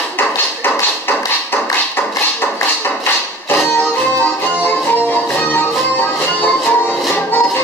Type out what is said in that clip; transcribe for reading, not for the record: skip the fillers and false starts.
(no speech)